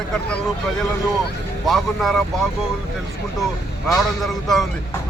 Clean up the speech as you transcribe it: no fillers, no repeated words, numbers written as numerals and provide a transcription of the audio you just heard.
కార్యకర్తలను, ప్రజలను బాగున్నారా బాగోగులు తెలుసుకుంటూ రావడం జరుగుతూ ఉంది.